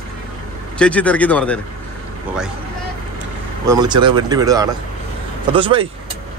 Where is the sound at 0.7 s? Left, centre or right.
Centre.